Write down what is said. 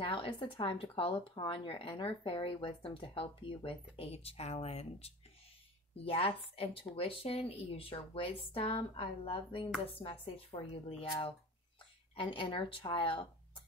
Now is the time to call upon your inner fairy wisdom to help you with a challenge. Yes, intuition, use your wisdom. I'm loving this message for you, Leo. And inner child.